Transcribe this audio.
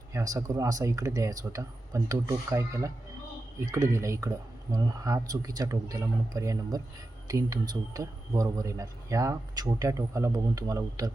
हे असा करून असा इकडे द्यायचा होता, पण तो टोक काय केला, इकडे दिला इकडं, म्हणून हा चुकीचा टोक दिला, म्हणून पर्याय नंबर 3 तुमचं उत्तर बरोबर येणार. ह्या छोट्या टोकाला बघून तुम्हाला उत्तर.